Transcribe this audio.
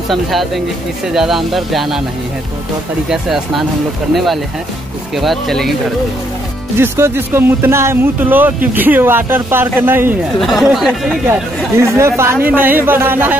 समझा देंगे कि इससे ज़्यादा अंदर जाना नहीं है। तो तरीका से स्नान हम लोग करने वाले हैं, उसके बाद चलेंगे घर पे। जिसको जिसको मुतना है मुत लो, क्योंकि ये वाटर पार्क नहीं है, ठीक है, इसमें पानी नहीं बढ़ाना है।